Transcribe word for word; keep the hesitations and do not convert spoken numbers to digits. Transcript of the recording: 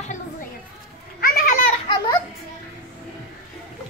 الصغير. أنا هلا رح انط.